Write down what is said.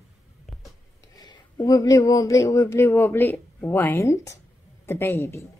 Wibbly wobbly, wibbly wobbly went the baby.